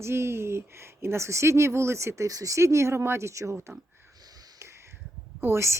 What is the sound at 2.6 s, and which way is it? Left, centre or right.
Speech, right.